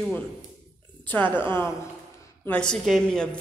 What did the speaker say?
Would try to, like she gave me a